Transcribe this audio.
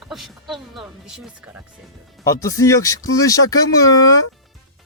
Aşk Allah'ım, dişimi sıkarak seviyorum. Atlas'ın yakışıklılığı şaka mı?